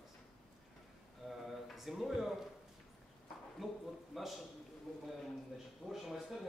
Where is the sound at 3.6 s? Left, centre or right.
Centre.